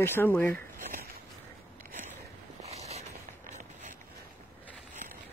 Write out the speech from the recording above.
Somewhere.